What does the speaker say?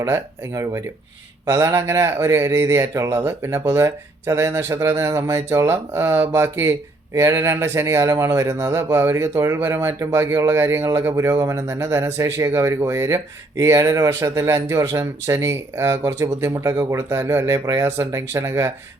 ഇങ്ങോട്ട് വരും. അപ്പോൾ അതാണ് അങ്ങനെ ഒരു രീതിയായിട്ടുള്ളത്. പിന്നെ പൊതുവെ ചതയ നക്ഷത്രത്തിനെ സംബന്ധിച്ചോളം ബാക്കി 7-2 ശനി കാലമാണ് വരുന്നത്. അപ്പോൾ അവർക്ക് തൊഴിൽപരമായിട്ടും ബാക്കിയുള്ള കാര്യങ്ങളിലൊക്കെ പുരോഗമനം തന്നെ, ധനശേഷിയൊക്കെ അവർക്ക് ഉയരും. ഈ 7.5 വർഷത്തിൽ 5 വർഷം ശനി കുറച്ച് ബുദ്ധിമുട്ടൊക്കെ കൊടുത്താലും അല്ലെങ്കിൽ പ്രയാസം ടെൻഷനൊക്കെ